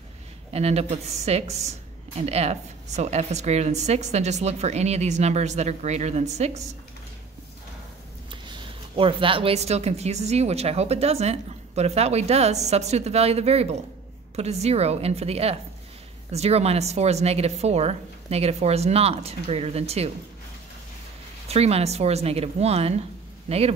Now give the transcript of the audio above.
and end up with 6 and f. So f is greater than 6. Then just look for any of these numbers that are greater than 6. Or if that way still confuses you, which I hope it doesn't, but if that way does, substitute the value of the variable. Put a 0 in for the f. 0 minus 4 is negative 4. Negative 4 is not greater than 2. 3 minus 4 is negative 1. Negative